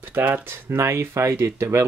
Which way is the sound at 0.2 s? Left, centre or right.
Right.